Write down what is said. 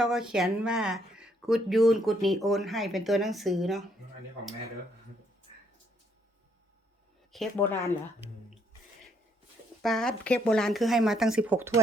เขาก็เขียนว่า God jul God nyår ให้เป็นตัวหนังสือเนาะ อันนี้ของแม่เด้อ เค้กโบราณเหรอ ป้าดเค้กโบราณคือให้มาตั้ง16ถ้วย